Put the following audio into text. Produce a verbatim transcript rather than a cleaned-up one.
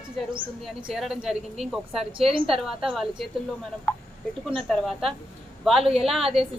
జరుగుతుంది అని చేరడం జరిగింది. ఇంకొకసారి చేరిన తర్వాత వాళ్ళ చేతుల్లో మనం పెట్టుకున్న తర్వాత వాళ్ళు ఎలా ఆదేశిస్తారు.